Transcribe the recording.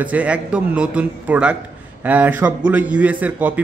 একদম নতুন প্রোডাক্ট, সবগুলো ইউএস এর কপি।